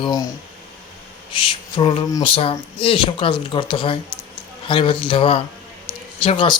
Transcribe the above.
এবং ফ্লোর মোছা, এইসব কাজগুলি করতে হয়। হাঁড়ি পাতিল ধোয়া, এসব কাজ।